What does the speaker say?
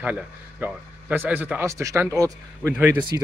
Halle. Ja, das ist also der erste Standort und heute sieht